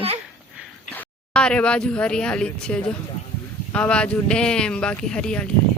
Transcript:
ચારે બાજુ હરિયાળી જ છે. જો, આ બાજુ ડેમ, બાકી હરિયાળી.